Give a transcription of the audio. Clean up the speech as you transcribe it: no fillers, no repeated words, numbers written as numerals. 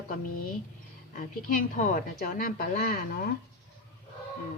ก็มีพริกแห้งทอดนะเจ้า น้ำปลาร้าเนาะ